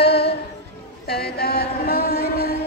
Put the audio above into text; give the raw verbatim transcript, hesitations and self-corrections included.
तदात्मानं.